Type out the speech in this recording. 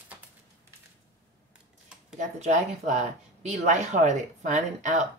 We got the dragonfly. Be lighthearted, finding out